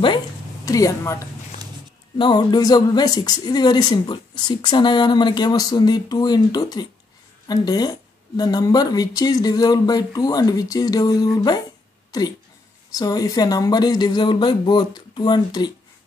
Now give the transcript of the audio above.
By 3 అనమాట. Now divisible by 6, ఇది very simple. 6 అనగానే మనకి ఏమొస్తుంది? 2 into 3, అంటే the number which is divisible by 2 and which is divisible by 3. So if a number is divisible by both 2 and 3.